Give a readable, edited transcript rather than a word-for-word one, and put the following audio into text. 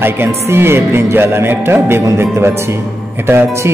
I can see a brinjal, আমি একটা বেগুন দেখতে পাচ্ছি। এটা।